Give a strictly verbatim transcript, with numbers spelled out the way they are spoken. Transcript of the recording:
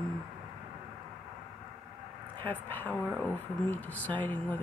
Have power over me deciding whether